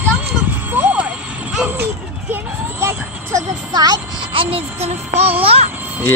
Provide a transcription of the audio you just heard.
Don't look forward, and he begins to get to the side and is gonna fall off.